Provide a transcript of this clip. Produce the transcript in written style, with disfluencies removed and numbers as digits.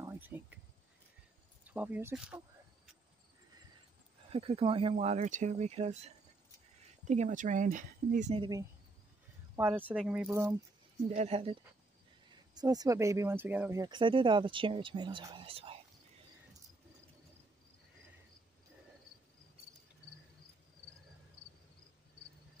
I think 12 years ago. I could come out here and water too because I didn't get much rain, and these need to be watered so they can rebloom and deadheaded. So let's see what baby ones we got over here, because I did all the cherry tomatoes over this way.